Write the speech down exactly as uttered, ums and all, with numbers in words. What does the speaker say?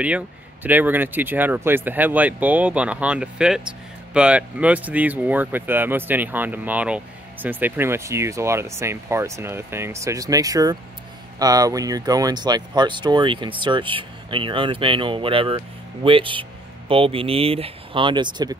Video. Today we're going to teach you how to replace the headlight bulb on a Honda Fit, but most of these will work with uh, most any Honda model since they pretty much use a lot of the same parts and other things. So just make sure uh, when you're going to like the parts store, you can search in your owner's manual or whatever which bulb you need. Honda's typically